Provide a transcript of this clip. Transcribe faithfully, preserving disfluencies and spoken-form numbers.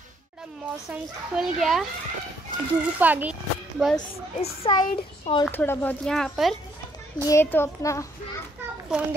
थोड़ा मौसम खुल गया, धूप आ गई बस इस साइड और थोड़ा बहुत यहाँ पर। ये तो अपना फ़ोन।